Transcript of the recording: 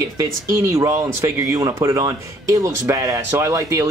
It fits any Rollins figure you want to put it on. It looks badass. So I like the Elite